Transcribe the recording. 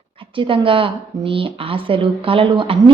ఖచ్చితంగా మీ ఆశలు, కలలు అన్నీ.